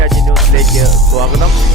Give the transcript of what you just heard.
ന്യൂസിലേക്ക് സ്വാഗതം.